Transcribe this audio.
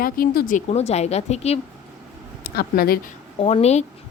কিন্তু যে কোনো জায়গা থেকে আপনাদের অনেক।